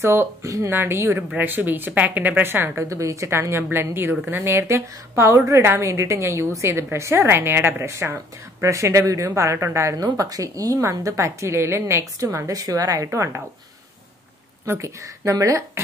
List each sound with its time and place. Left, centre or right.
0.0 s a woman's voice: right
0.7 s a woman's voice: right
2.8 s a woman's voice: right
14.7 s a woman's voice: right